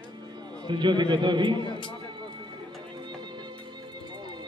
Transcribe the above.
Sędziowie gotowi?